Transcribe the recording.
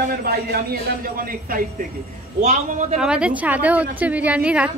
বাইরে আমি এলাম যখন এক সাইড থেকে। আমাদের ছাদে হচ্ছে বিরিয়ানি।